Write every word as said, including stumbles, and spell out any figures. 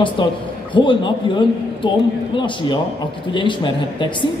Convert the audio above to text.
Asztal. Holnap jön Tom Wlaschiha, akit ugye ismerhettek szintén.